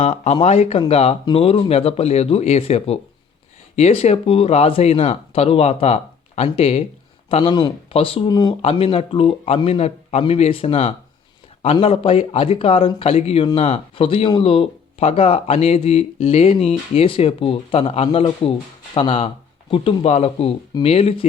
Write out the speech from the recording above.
అమాయకంగా నోరు మెదపలేదు యోసేపు. యోసేపు రాజైన తరువాత, అంటే తనను పశువును అమ్మినట్లు అమ్మివేసిన అన్నలపై అధికారం కలిగి ఉన్న హృదయంలో పగ అనేది లేని యోసేపు తన అన్నలకు, తన కుటుంబాలకు మేలు.